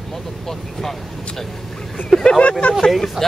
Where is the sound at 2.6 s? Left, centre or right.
Left.